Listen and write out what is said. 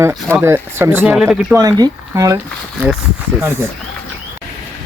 അത് ശ്രമിച്ചു. എറിഞ്ഞാലിട്ട് കിട്ടുവാണെങ്കിൽ നമ്മൾ യെസ്. കാണിച്ചു തരാം.